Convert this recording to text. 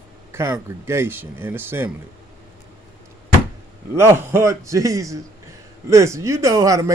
Congregation and assembly. Lord Jesus. Listen, you know how to make